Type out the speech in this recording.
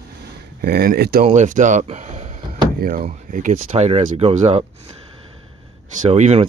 And it don't lift up, you know, it gets tighter as it goes up. So even with